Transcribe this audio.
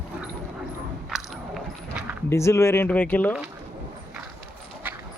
Diesel variant vehicle.